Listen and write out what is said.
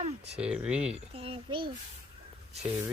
ചെവി. ചെവി. ചെവി.